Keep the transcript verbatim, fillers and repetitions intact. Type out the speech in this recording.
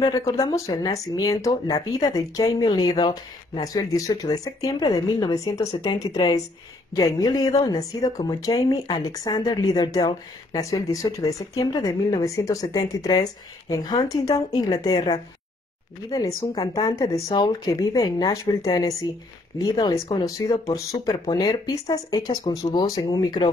Recordamos el nacimiento, la vida de Jamie Lidell. Nació el dieciocho de septiembre de mil novecientos setenta y tres. Jamie Lidell, nacido como Jamie Alexander Lidderdale, nació el dieciocho de septiembre de mil novecientos setenta y tres en Huntingdon, Inglaterra. Lidell es un cantante de soul que vive en Nashville, Tennessee. Lidell es conocido por superponer pistas hechas con su voz en un micrófono.